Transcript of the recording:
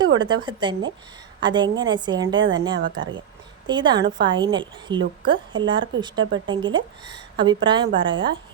കൊടുത്തപ്പോൾ തന്നെ അതെങ്ങനെ ചെയ്യേണ്ടതെന്ന് തന്നെ അവൾക്കറിയാം. ഇതാണ് ഫൈനൽ ലുക്ക്. എല്ലാവർക്കും ഇഷ്ടപ്പെട്ടെങ്കിൽ അഭിപ്രായം പറയുക.